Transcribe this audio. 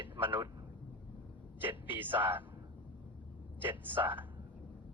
มนุษย์ เจ็ดปีศาจ เจ็ดสะ